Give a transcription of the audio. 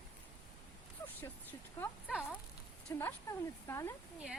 Cóż, siostrzyczko, Co? Czy masz pełny dzbanek? Nie.